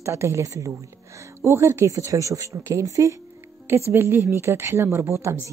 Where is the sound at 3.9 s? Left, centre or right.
Right.